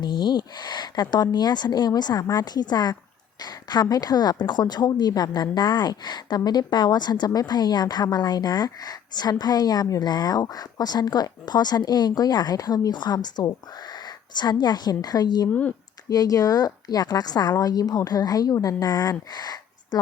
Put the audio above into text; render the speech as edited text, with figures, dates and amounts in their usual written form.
นี้ แต่ตอนนี้ฉันเองไม่สามารถที่จะ ทำให้เธอเป็นคนโชคดีแบบนั้นได้ แต่ไม่ได้แปลว่าฉันจะไม่พยายามทำอะไรนะ ฉันพยายามอยู่แล้ว เพราะฉันเองก็อยากให้เธอมีความสุข ฉันอยากเห็นเธอยิ้มเยอะๆ อยากรักษารอยยิ้มของเธอให้อยู่นานๆ